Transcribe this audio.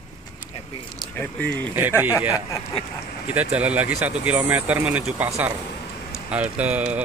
Happy. Happy. Happy ya. Kita jalan lagi 1 kilometer menuju pasar. Halte.